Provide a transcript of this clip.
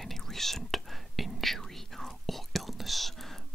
Any recent injury or illness?